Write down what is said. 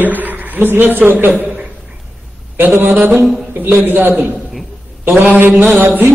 ምስ ነፍሲ ወከፍ ከተማታትን ክፍለ ግዝኣትን ተወሃሂድና ናብዚ።